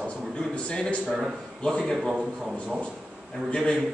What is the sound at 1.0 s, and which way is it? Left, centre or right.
Speech, centre.